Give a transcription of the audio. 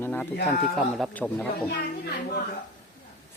นะทุกท่านที่เข้ามารับชมนะครับผม